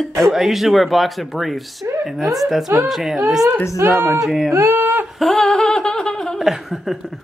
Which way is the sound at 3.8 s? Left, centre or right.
Right.